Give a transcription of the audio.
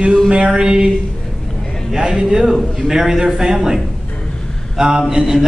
You marry, yeah, you do. You marry their family. And